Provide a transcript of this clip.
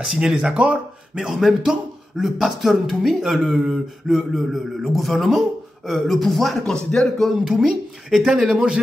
Signé les accords, mais en même temps, le pasteur Ntoumi, le gouvernement, le pouvoir considère que Ntoumi est un élément